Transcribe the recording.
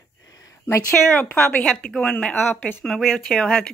My chair will probably have to go in my office. My wheelchair will have to